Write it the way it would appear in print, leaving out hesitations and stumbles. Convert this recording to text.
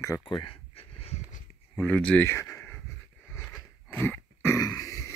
Какой у людей.